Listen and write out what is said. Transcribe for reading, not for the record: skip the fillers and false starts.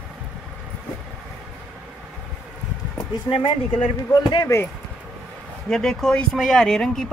इसने मेहंदी कलर भी बोल दे बे। ये देखो इसमें ये हरे रंग की।